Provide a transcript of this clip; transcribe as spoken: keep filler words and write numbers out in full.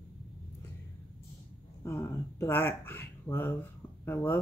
Uh, but I, I love, I love.